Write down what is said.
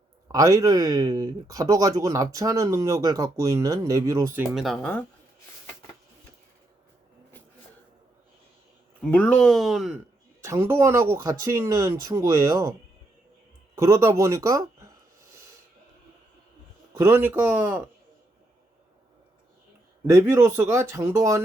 아이를 가둬가지고 납치하는 능력을 갖고 있는 네비로스입니다. 물론 장도환하고 같이 있는 친구예요. 그러다 보니까 그러니까 네비로스가 장도환.